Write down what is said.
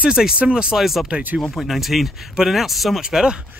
This is a similar size update to 1.19, but announced so much better.